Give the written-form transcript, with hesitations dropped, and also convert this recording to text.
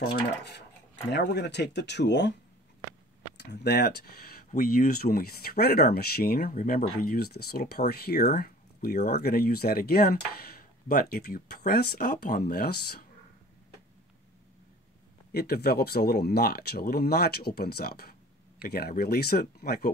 Far enough. Now we're going to take the tool that we used when we threaded our machine. Remember, we used this little part here. We are going to use that again. But if you press up on this, it develops a little notch. A little notch opens up. Again, I release it like what